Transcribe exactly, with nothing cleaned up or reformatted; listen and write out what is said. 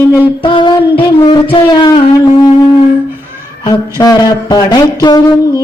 നിൽപ്പവന്റെ മൂർച്ചയാണ്. അക്ഷരപ്പടയ്ക്കൊരുങ്ങി.